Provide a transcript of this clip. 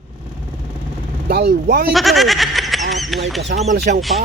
Dalawang itlog at may kasama na siyang.